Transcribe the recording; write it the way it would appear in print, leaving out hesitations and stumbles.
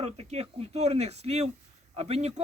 Таких культурних слів, аби ніколи.